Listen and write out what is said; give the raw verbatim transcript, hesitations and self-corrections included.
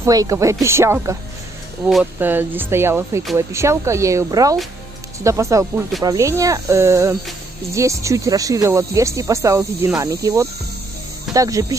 Фейковая пищалка. Вот, э, здесь стояла фейковая пищалка, я ее брал. Сюда поставил пульт управления. Э, здесь чуть расширил отверстие, поставил эти динамики. Вот. Также